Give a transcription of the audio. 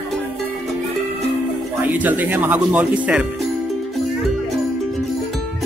तो आइए चलते हैं महागुन मॉल की सैर पर।